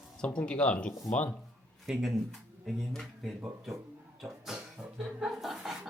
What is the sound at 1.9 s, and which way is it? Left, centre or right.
Speech, centre.